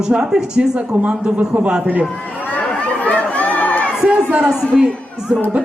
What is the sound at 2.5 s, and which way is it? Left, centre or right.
Chatter, left.